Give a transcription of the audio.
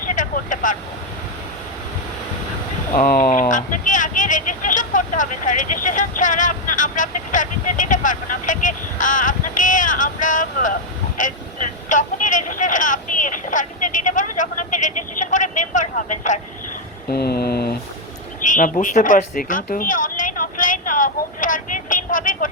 সেটা করতে পারবো। ও। আপনাকে আগে রেজিস্ট্রেশন করতে হবে স্যার। রেজিস্ট্রেশন ছাড়া আমরা আপনাকে সার্ভিসটা দিতে পারবো না। আপনাকে আমরা তখনই রেজিস্ট্রেশন আপনি সার্ভিসটা দিতে পারবো যখন আপনি রেজিস্ট্রেশন করে মেম্বার হবেন স্যার। না, বুঝতে পারছি, কিন্তু আপনি online, offline, home service তিনভাবেই করতে।